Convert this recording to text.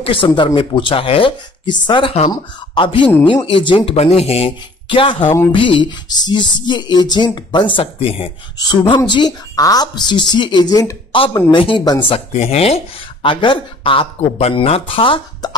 के संदर्भ में पूछा है कि सर हम अभी न्यू एजेंट बने हैं, क्या हम भी सीसीए एजेंट बन सकते हैं? शुभम जी, आप सीसीए एजेंट अब नहीं बन सकते हैं। अगर आपको बनना था तो